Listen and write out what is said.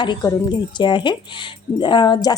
करून घ्यायची आहे. जास्त.